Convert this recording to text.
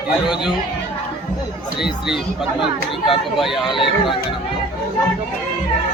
ఈరోజు శ్రీ శ్రీ పద్మపురి కాకుబాయి ఆలయ ప్రాంగణంలో.